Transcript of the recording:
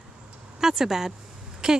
Not so bad. Okay.